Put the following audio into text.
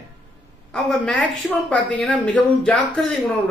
அவங்க மேக்சிமம் பார்த்தீங்கன்னா மிகவும் ஜாக்கிரதை உணர்வு.